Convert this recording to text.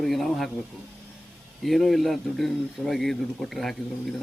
ನಾವು ಹಾಕಬೇಕು. ಏನೂ ಇಲ್ಲ, ದುಡ್ಡಿನ ಸಲುವಾಗಿ ದುಡ್ಡು ಕೊಟ್ಟರೆ ಹಾಕಿದ್ರು. ಇದನ್ನು.